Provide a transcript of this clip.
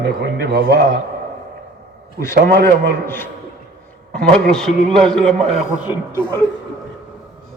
Coin রে বাবা, উসামারে আমার রাসূলুল্লাহ যেলা মায়া করছইন, তুমারে।